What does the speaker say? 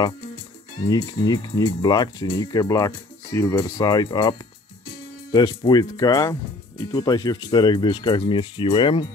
Nick Black, czy Nike Black, Silver Side Up. Też płytka. I tutaj się w czterech dyszkach zmieściłem.